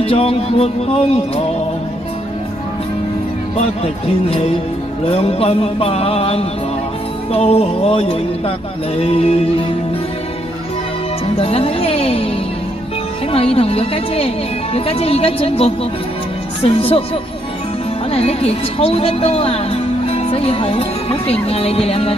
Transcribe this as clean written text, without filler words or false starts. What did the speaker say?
壯闊胸膛，不敵天氣，兩鬢斑白都可認得你。請大家好耶！希望要同玉家姐，玉家姐而家進步迅速，可能呢期操得多啊，所以好好勁啊！你哋兩個。